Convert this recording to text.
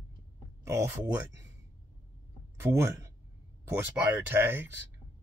All for what? For what? For expired tags?